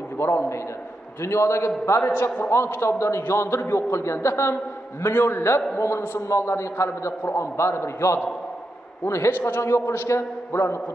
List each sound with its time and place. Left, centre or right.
0.2 s a man's voice: left
2.1 s a man's voice: left
9.3 s a man's voice: left
9.6 s a man's voice: left